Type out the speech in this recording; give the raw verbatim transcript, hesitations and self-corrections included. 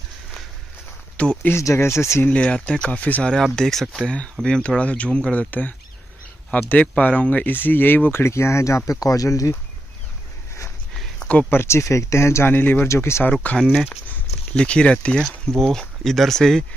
तो इस जगह से सीन ले आते हैं काफ़ी सारे, आप देख सकते हैं। अभी हम थोड़ा सा जूम कर देते हैं, आप देख पा रहे होंगे। इसी यही वो खिड़कियां हैं जहाँ पे काजोल जी को पर्ची फेंकते हैं जानी लीवर, जो कि शाहरुख खान ने लिखी रहती है, वो इधर से ही।